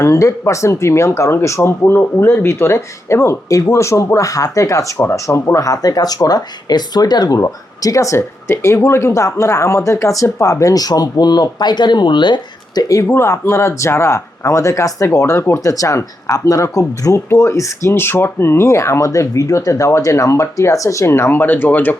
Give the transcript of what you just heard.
100% premium, কারণ কি সম্পূর্ণ উলের ভিতরে এবং এগুলো সম্পূর্ণ হাতে কাজ করা, সম্পূর্ণ হাতে কাজ করা এই সোয়েটারগুলো, ঠিক আছে? তো এগুলো কিন্তু আপনারা আমাদের কাছে পাবেন সম্পূর্ণ পাইকারি মূল্যে। তো এগুলো আপনারা যারা আমাদের কাছ থেকে অর্ডার করতে চান, আপনারা খুব দ্রুত স্ক্রিনশট নিয়ে আমাদের ভিডিওতে দেওয়া যে নাম্বারটি আছে সেই নাম্বারে যোগাযোগ।